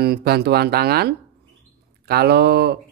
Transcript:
Bantuan tangan. Kalau